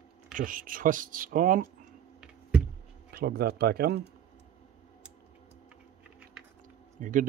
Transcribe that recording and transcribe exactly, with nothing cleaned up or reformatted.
Just twists on. Plug that back in. You're good.